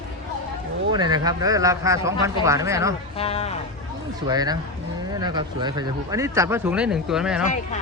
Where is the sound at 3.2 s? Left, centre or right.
Centre.